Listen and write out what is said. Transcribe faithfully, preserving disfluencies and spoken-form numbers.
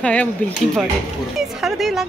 Hai abo bilki pore. Sardei.